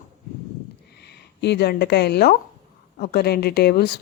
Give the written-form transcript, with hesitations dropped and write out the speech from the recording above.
ఈ దొండకాయల్లో ఒక 2 టేబుల్